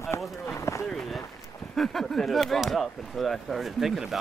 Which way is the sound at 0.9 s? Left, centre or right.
Centre.